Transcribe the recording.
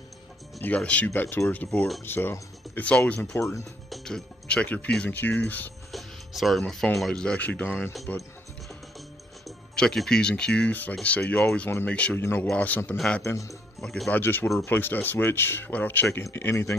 You got to shoot back towards the board. So it's always important to check your P's and Q's. Sorry, my phone light is actually dying, but check your P's and Q's. Like I said, you always want to make sure you know why something happened. Like if I just would have replaced that switch without checking anything.